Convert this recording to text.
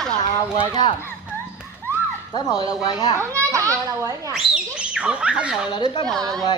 Là què nha. Tới 10 là què nha. Hết 10 là què nha. Hết 10 là đến tới 10 là què.